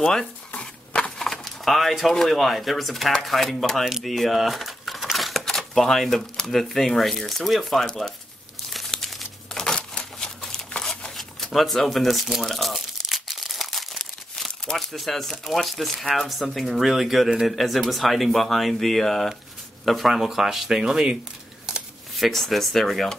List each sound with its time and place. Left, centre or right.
0.0 s speech: centre
3.8 s speech: centre
4.1 s a sound: centre
5.4 s speech: centre
7.8 s speech: centre
8.7 s crumpling: centre
11.1 s speech: centre
12.7 s crumpling: centre
14.9 s speech: centre
22.2 s speech: centre